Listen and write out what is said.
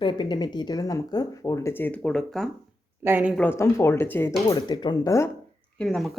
ക്രേപ്പിന്റെ material നമുക്ക് fold ചെയ്ത് കൊടുക്കാം. ലൈനിങ് ക്ലോത്തും ഫോൾഡ് ചെയ്ത് കൊടുത്തിട്ടുണ്ട്. ഇനി നമുക്ക്